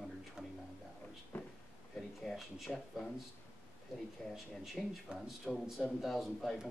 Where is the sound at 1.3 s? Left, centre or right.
Left.